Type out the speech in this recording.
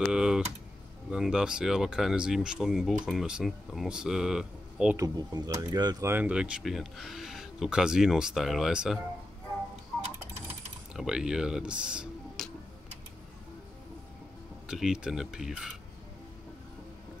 Dann darfst du aber keine 7 Stunden buchen müssen. Da muss Auto buchen sein. Geld rein, direkt spielen. So Casino-Style, weißt du? Aber hier, das ist Drietene Pief.